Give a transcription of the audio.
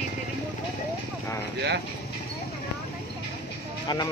À. Dạ. Anh năm.